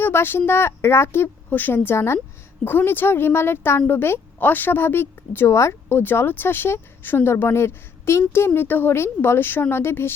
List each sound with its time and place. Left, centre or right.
0.0 s speech: left
5.5 s speech: left
6.0 s speech: left